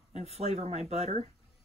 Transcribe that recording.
and flavor my butter.